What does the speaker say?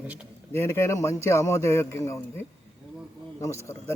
దేనికైనా మంచి ఆమోదయోగ్యంగా ఉంది. నమస్కారం.